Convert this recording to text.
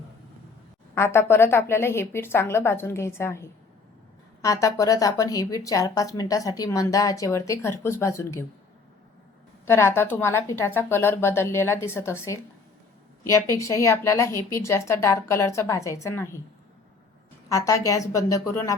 आता परत आपल्याला हे पीठ चांगलं भाजून घ्यायचं आहे. आता परत आपण हे पीठ 4-5 मिनिटांसाठी मंद आचेवरती खरपूस भाजून घेऊ. तर आता तुम्हाला पिठाचा कलर बदललेला दिसत असेल. यापेक्षाही आपल्याला हे पीठ जास्त डार्क कलरचं भाजायचं नाही. आता गॅस बंद करून.